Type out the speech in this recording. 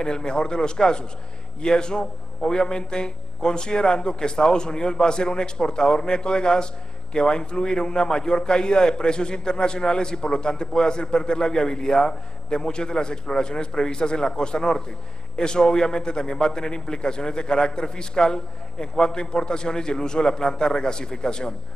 En el mejor de los casos. Y eso, obviamente, considerando que Estados Unidos va a ser un exportador neto de gas que va a influir en una mayor caída de precios internacionales y por lo tanto puede hacer perder la viabilidad de muchas de las exploraciones previstas en la costa norte. Eso obviamente también va a tener implicaciones de carácter fiscal en cuanto a importaciones y el uso de la planta de regasificación.